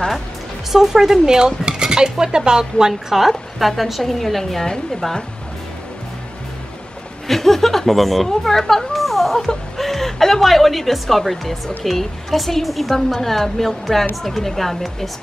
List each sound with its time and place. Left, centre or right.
0.7 s dishes: centre
2.9 s speech: centre
7.2 s speech: centre